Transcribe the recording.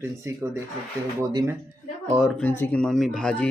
प्रिंसी को देख सकते हो गोदी में, और प्रिंसी की मम्मी भाजी।